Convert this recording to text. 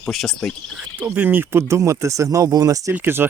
Пощастить. Хто би міг подумати, сигнал був настільки жахливий.